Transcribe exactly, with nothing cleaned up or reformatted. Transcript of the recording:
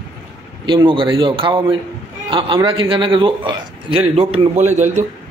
એમ ન કરાય. જો ખાવા માંડ આમ આમ રાખીને ખાના જો જેની ડૉક્ટરને બોલાવી તો હાલ તો.